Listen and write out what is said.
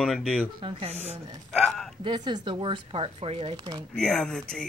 Want to do? Okay, I'm doing this. This is the worst part for you, I think. Yeah, the tape.